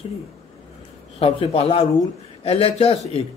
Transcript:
3। सबसे पहला rule LHS एक।